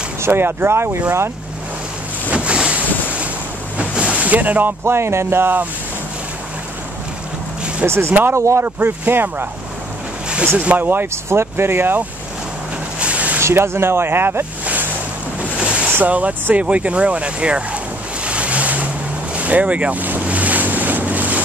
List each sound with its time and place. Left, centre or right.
0.2 s speech: right
2.3 s boat: centre
3.7 s ocean: centre
4.8 s speech: right
7.8 s speech: right
8.6 s speech: right
10.8 s speech: right
11.2 s speech: right
13.0 s a sound: right
13.4 s speech: right
15.5 s boat: centre
15.9 s speech: right
18.2 s ocean: centre
19.3 s boat: right